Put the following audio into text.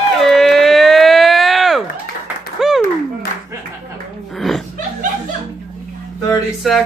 Ew. 30 seconds.